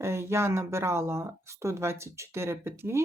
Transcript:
Я набирала 124 петлі.